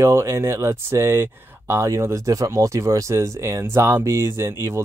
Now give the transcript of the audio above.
In it, let's say, you know, there's different multiverses and zombies and Evil.